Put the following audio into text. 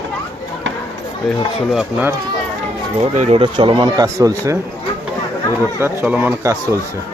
এই হচ্ছিল আপনার রোড, এই রোডের চলমান কাজ চলছে, এই রোডটার চলমান কাজ চলছে।